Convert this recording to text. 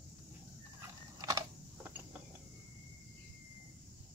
(no speech)